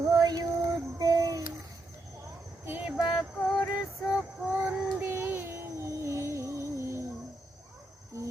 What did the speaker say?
উদ্দেশ কিবা করছো ফন্দি?